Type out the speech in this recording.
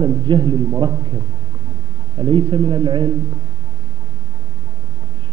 الجهل المركب أليس من العلم؟